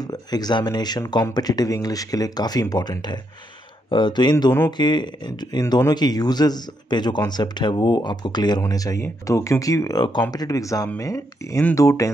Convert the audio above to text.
Examination competitive English के लिए काफ़ी इंपॉर्टेंट है। तो इन दोनों के यूजेस पे जो कॉन्सेप्ट है वो आपको क्लियर होने चाहिए। तो क्योंकि कॉम्पिटिटिव एग्ज़ाम में इन दो टेंस।